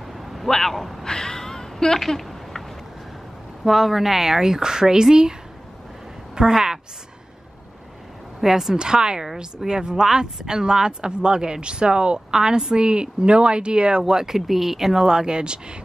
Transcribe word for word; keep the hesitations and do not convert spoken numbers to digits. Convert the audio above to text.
Well. Well, Renee, are you crazy? Perhaps. We have some tires. We have lots and lots of luggage. So honestly, no idea what could be in the luggage.